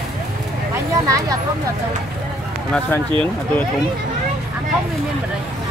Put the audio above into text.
បាញ់យកណាយកធំយកតូច ណាឆ្ងាញ់ជាងអាទូធំ អាធំវាមានម្រេច។